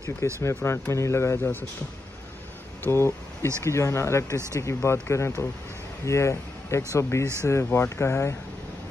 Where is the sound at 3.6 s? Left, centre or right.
Left.